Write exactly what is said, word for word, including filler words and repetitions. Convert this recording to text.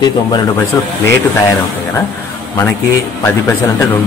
తొంభై రెండు పైసలు ప్లేట్ తయారవుతాయి కదా మనకి. పది పైసలు అంటే రెండు.